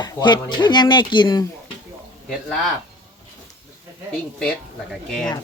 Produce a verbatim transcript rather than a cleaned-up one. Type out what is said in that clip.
เฮ็ดเฮ็ดหยังแน่กิน เฮ็ดลาบ ปิ้งเป็ดแล้วก็แกง